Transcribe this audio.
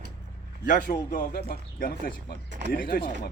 Yaş olduğu halde bak yanık da çıkmadı. Delik de Bayram abi. çıkmadı.